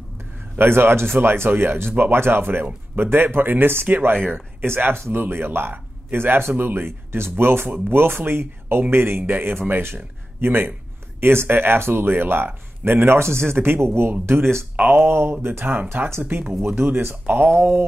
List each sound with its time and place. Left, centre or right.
0.6 s speech: right
15.0 s speech: right